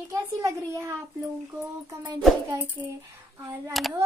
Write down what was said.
कैसी लग रही है आप लोगों को कमेंट करके, और I hope.